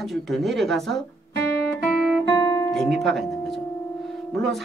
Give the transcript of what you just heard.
한 줄 더 내려가서 레미파가 있는 거죠. 물론.